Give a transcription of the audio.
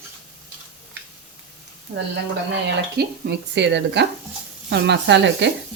അതെല്ലാം കൂടെ ഒന്ന് ഇളക്കി മിക്സ് ചെയ്തെടുക്കാം. മസാലയൊക്കെ.